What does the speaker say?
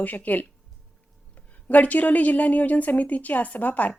शकेल. गडचिरोली जिल्हा नियोजन समितीची आज सभा पार.